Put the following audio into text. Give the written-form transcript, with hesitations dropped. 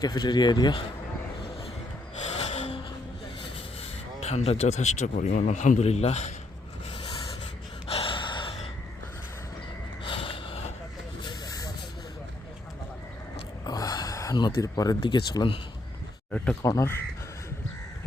Cafeteria area. ঠান্ডা যথেষ্ট পরিমাণ, আলহামদুলিল্লাহ। নদীর পাড়ের দিকে চলেন, একটা কর্নার।